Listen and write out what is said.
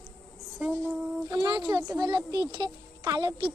আমরা ছোটবেলা পিঠে কালো পিঠে।